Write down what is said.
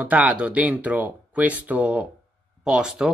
Notato dentro questo posto.